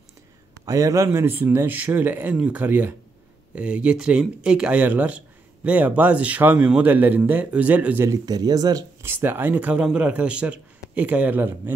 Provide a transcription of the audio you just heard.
Ayarlar menüsünden şöyle en yukarıya getireyim. Ek ayarlar veya bazı Xiaomi modellerinde özel özellikler yazar. İkisi de aynı kavramdır arkadaşlar. Ek ayarlar.